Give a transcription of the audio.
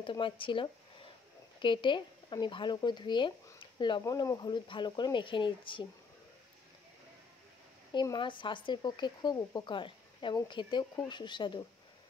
মাছ ছিল, কেটে আমি ভালো করে ধুয়ে লবণ এবং হলুদ ভালো করে মেখে নিচ্ছি। এই মাছ স্বাস্থ্যের পক্ষে খুব উপকার এবং খেতেও খুব সুস্বাদু।